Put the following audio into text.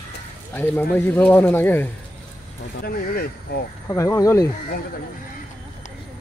Ai, ma mai hi ba wa na nang e. Haka wang yo le.